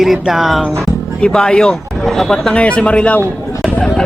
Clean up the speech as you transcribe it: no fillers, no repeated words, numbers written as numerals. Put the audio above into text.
Gilid ng Ibayo. Tapat na ngayon si Marilao.